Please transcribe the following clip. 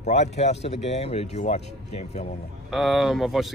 Broadcast of the game, or did you watch game film only? I've watched